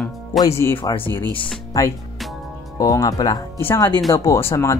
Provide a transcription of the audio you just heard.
YZF-R series. Ay, oo nga pala, isa nga din daw po sa mga